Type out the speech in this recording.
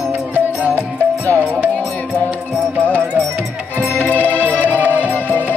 যাও যাও এবার যাবার।